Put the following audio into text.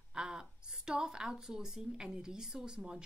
Staff outsourcing and resource module.